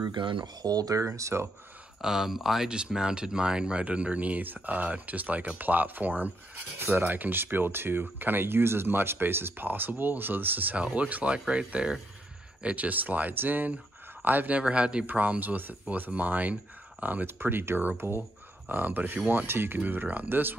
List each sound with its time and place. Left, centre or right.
0.9 s speech: right
2.0 s speech: centre
2.7 s speech: centre; by 14.6 s right
14.6 s speech: right
18.7 s speech: right
19.8 s speech: right